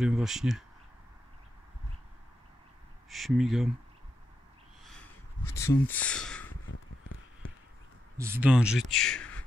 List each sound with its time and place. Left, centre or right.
0.0 s speech: centre
3.1 s speech: centre
4.8 s a sound: centre
8.2 s speech: centre